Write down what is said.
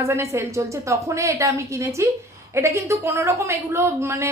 অ্যামাজনে সেল চলছে, তখনই এটা আমি কিনেছি। এটা কিন্তু কোনো রকম এগুলো মানে